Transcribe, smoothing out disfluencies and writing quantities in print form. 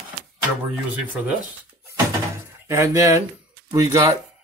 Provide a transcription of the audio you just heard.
that we're using for this. And then we got